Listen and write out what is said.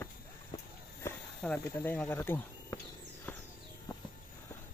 Malapit na tayo makarating.